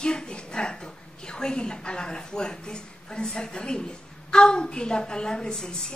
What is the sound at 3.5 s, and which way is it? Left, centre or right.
A woman's voice, left.